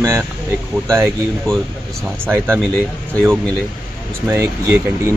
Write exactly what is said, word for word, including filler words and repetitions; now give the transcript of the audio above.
में एक होता है कि उनको सहायता मिले, सहयोग मिले, उसमें एक ये कैंटीन।